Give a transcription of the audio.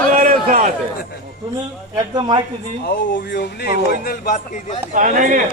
तुम्हारे साथ है। तुम्ही एकदम माहिती दी. ओरिजिनल बात कही. नाही.